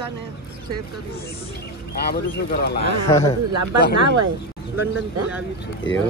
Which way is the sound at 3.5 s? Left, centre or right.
Right.